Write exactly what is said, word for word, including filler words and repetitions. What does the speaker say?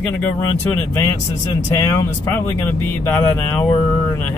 Gonna go run to an Advance that's in town. It's probably gonna be about an hour and a